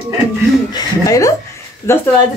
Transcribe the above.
होइन, जस्तो।